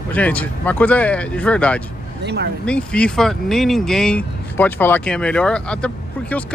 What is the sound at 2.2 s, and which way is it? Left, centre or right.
Speech, right.